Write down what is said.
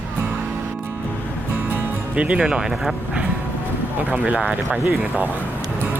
นิดๆหน่อยๆนะครับ ต้องทำเวลาเดี๋ยวไปที่อื่นกันต่อ